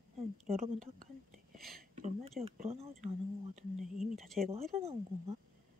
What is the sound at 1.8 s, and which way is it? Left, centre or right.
Speech, centre.